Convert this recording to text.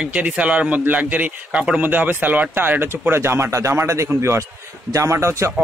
Luxury salwar মধ্যে, luxury কাপড়ের মধ্যে হবে সালোয়ারটা। আর এটা হচ্ছে পুরো জামাটা। জামাটা দেখুন ভিউয়ার্স, জামাটা হচ্ছে।